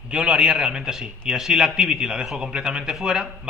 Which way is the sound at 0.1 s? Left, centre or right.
Centre.